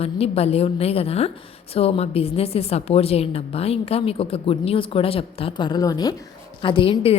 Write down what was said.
అన్నీ భలే ఉన్నాయి కదా. సో మా బిజినెస్ని సపోర్ట్ చేయండి అబ్బా. ఇంకా మీకు ఒక గుడ్ న్యూస్ కూడా చెప్తా త్వరలోనే. అదేంటి?